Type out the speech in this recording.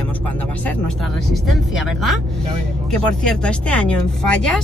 Cuándo va a ser nuestra resistencia, ¿verdad? Ya veremos. Que por cierto, este año en Fallas.